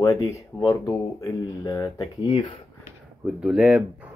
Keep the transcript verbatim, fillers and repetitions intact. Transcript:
وادي برضو التكييف والدولاب.